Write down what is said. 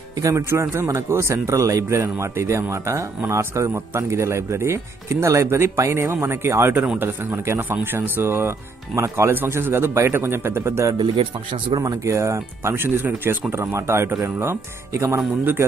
ఇక మీరు చూడండి ఫ్రెండ్స్, మనకు సెంట్రల్ లైబ్రరీ అనమాట. ఇదే అనమాట మన ఆర్ట్స్ కాలేజ్ మొత్తానికి ఇదే లైబ్రరీ. కింద లైబ్రరీ, పైన ఏమో మనకి ఆడిటోరియం ఉంటుంది ఫ్రెండ్స్. మనకేమైనా ఫంక్షన్స్, మన కాలేజ్ ఫంక్షన్స్ కాదు, బయట కొంచెం పెద్ద పెద్ద డెలిగేట్స్ ఫంక్షన్స్ కూడా మనకి పర్మిషన్ తీసుకుని ఇక్కడ చేసుకుంటారు అనమాట ఆడిటోరియంలో. ఇక మనం ముందుకు.